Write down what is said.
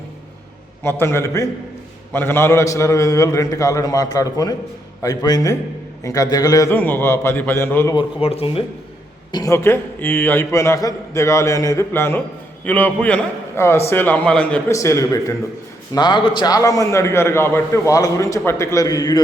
మొత్తం కలిపి మనకు 4,65,000 రెంట్కి ఆల్రెడీ మాట్లాడుకొని అయిపోయింది. ఇంకా దిగలేదు, ఇంకొక 10-15 రోజులు వర్క్ పడుతుంది. ఓకే, ఈ అయిపోయినాక దిగాలి అనేది ప్లాను. ఈలోపు ఈయన సేల్ అమ్మాలని చెప్పి సేల్కి పెట్టిండు. నాకు చాలామంది అడిగారు కాబట్టి వాళ్ళ గురించి పర్టికులర్గా ఈ వీడియో.